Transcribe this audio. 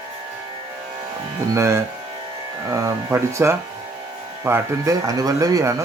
പിന്നെ പഠിച്ച പാട്ടിന്റെ അനുപല്ലവിയാണ്.